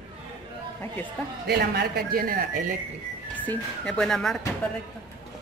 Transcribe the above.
Aquí está. De la marca General Electric. Sí, es buena marca. Correcto.